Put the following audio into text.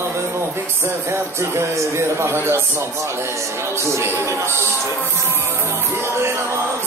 Haben noch nichts fertig, wir machen das nochmal, natürlich. Wir drehen.